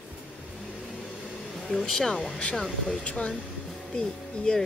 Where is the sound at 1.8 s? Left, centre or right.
Centre.